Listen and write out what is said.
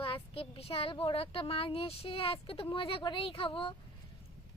আজকে বিশাল বড় একটা মাছ নিয়ে এসে আজকে তো মজা করেই খাবো।